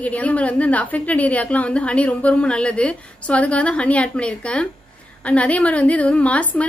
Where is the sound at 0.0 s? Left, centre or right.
Left.